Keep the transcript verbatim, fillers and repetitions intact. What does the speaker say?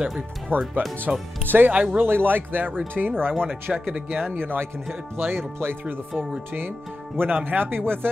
That record button. So say I really like that routine or I want to check it again, you know, I can hit play, it'll play through the full routine. When I'm happy with it,